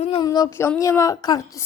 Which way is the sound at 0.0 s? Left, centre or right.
Centre.